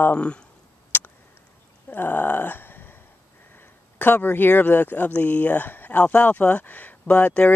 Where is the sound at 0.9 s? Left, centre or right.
Left.